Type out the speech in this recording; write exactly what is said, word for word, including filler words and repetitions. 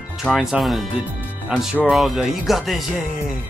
Trying something and a bit unsure of, like, you got this, yeah, yeah, yeah.